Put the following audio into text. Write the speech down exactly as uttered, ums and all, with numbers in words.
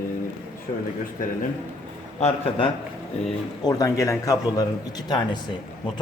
Şöyle gösterelim. Arkada e, oradan gelen kabloların iki tanesi motor.